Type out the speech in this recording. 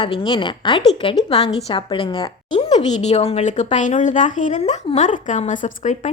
என அடிக்கடி வாங்கி சாப்பிடுங்க. இந்த வீடியோ உங்களுக்கு பயனுள்ளதாக இருந்தால் மறக்காம சப்ஸ்கிரைப்.